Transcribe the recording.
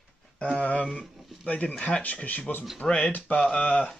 They didn't hatch because she wasn't bred, but